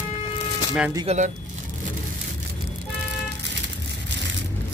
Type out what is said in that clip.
Mehndi colour.